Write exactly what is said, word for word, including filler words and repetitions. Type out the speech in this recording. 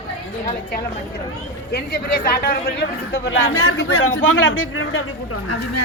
சேலை சேலை மாட்டிக்கிறோம். என்ன பெரிய சாட்டை வர பொருள் இப்படி சுத்த பொருள் போங்களா, அப்படியே பிள்ளை மட்டும் அப்படியே கூட்டுவாங்க.